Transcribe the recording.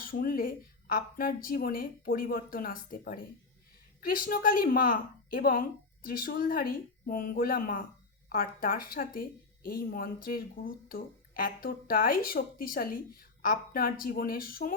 শুনলে আপনার জীবনে পরিবর্তন আসতে পারে। কৃষ্ণকালী মা এবং ত্রিশূলধারী মঙ্গলা মা, আর তার সাথে এই মন্ত্রের গুরুত্ব এতটাই শক্তিশালী, আপনার জীবনের সমস্ত।